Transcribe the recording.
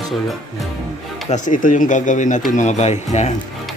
Suyo. Yan. Tapos ito yung gagawin natin mga bay. Yan.